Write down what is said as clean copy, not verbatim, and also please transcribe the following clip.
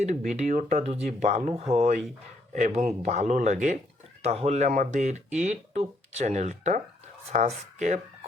ভিডিওটা যদি ভালো হয় এবং ভালো লাগে, তাহলে আমাদের ইউটিউব চ্যানেলটা সাবস্ক্রাইব।